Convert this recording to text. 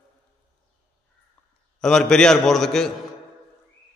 அது மாதிரி பெரியார் போகிறதுக்கு.